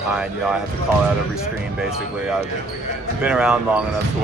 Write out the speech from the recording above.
You know, I have to call out every screen basically. I've been around long enough to